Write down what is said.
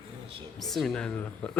Bismillahirrahmanirrahim.